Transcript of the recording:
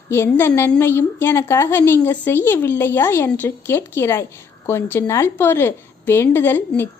எந்த நன்மையும் எனக்காக நீங்க செய்யவில்லையா என்று கேட்கிறாய். கொஞ்ச நாள் பொறு, வேண்டுதல்.